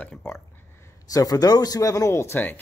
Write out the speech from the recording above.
Second part. So for those who have an oil tank,